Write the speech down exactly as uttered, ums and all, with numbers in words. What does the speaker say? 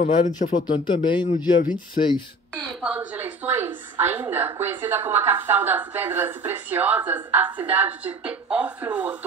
Em Teófilo Otoni também no dia vinte e seis. E falando de eleições, ainda conhecida como a capital das pedras preciosas, a cidade de Teófilo Otoni.